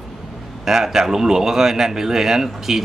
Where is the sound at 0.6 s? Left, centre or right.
Centre.